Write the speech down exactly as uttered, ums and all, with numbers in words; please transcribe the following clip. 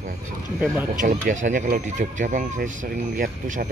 Bajem. Tempe bacem. Oh, kalau biasanya kalau di Jogja, Bang, saya sering lihat tuh satu.